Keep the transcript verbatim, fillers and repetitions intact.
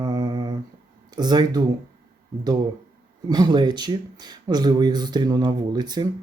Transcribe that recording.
Зайду до малечі, можливо, їх зустріну на вулиці.